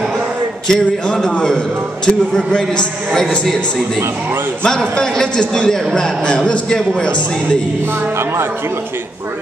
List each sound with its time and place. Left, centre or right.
0.7 s a man's voice: centre
3.1 s a man's voice: centre
4.6 s a man's voice: centre